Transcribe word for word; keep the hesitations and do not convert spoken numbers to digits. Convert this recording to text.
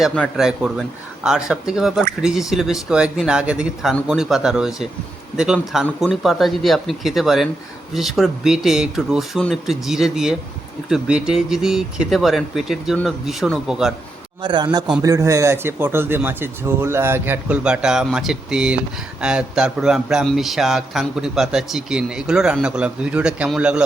আপনারা ট্রাই করবেন। আর সবথেকে ব্যাপার, ফ্রিজে ছিল বেশ কয়েকদিন আগে, দেখি থানকুনি পাতা রয়েছে। দেখলাম থানকুনি পাতা যদি আপনি খেতে পারেন, বিশেষ করে বেটে একটু রসুন একটু জিরে দিয়ে একটু বেটে যদি খেতে পারেন, পেটের জন্য ভীষণ উপকার। আমার রান্না কমপ্লিট হয়ে গেছে। পটল দিয়ে মাছের ঝোল, ঘ্যাটকোল বাটা, মাছের তেল, তারপরে ব্রাহ্মী শাক, থানকুনি পাতা, চিকেন, এগুলো রান্না করলাম। ভিডিওটা কেমন লাগলো?